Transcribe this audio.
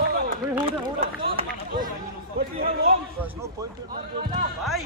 Wait, hold it, hold it. There's no point. Why?